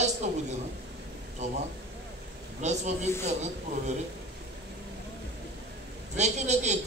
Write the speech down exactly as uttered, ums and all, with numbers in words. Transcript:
Година, това, влез в интернет, провери. две хиляди и